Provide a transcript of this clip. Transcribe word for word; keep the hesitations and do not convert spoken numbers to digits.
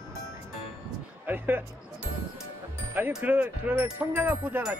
아니면, 아니, 그러면, 그러면 청량한 포즈 하나.